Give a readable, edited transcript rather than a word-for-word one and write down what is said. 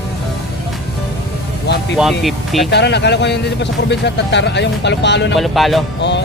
150. 150. Tadtaran, akala ko yun dito pa sa probinsya, tadtaran, ay yung palo-palo na. Palo-palo. Oh.